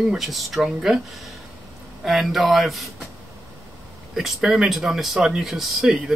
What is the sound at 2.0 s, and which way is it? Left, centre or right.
Speech, centre.